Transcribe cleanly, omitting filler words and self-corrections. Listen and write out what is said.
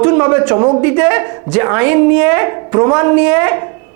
নতুনভাবে চমক দিতে যে আইন নিয়ে, প্রমাণ নিয়ে।